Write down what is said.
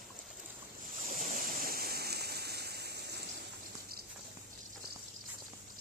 (no speech)